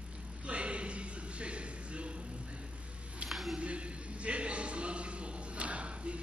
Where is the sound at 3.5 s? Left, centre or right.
Right.